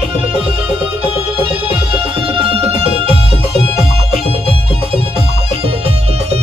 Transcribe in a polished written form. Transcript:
(no speech)